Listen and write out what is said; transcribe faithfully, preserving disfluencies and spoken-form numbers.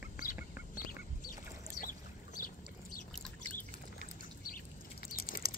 (no speech)